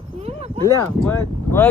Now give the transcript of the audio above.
લે.